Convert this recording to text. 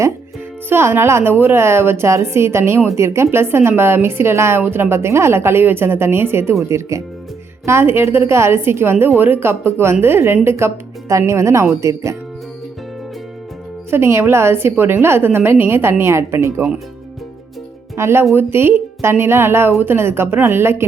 So அதனால் அந்த ஊற வச்ச அரிசி தண்ணியும் ஊற்றிருக்கேன். ப்ளஸ் நம்ம மிக்சிலெலாம் ஊற்றுனோம் பார்த்தீங்களா, அதில் கழுவி வச்ச அந்த தண்ணியும் சேர்த்து ஊற்றிருக்கேன். நான் எடுத்திருக்க அரிசிக்கு வந்து ஒரு கப்புக்கு வந்து 2 கப் தண்ணி வந்து நான் ஊற்றிருக்கேன். ஸோ நீங்கள் எவ்வளோ அரிசி போடுறீங்களோ அதுக்கு தகுந்த மாதிரி நீங்கள் தண்ணி ஆட் பண்ணிக்கோங்க. நல்லா ஊற்றி தண்ணிலாம் நல்லா ஊற்றுனதுக்கப்புறம் நல்லா.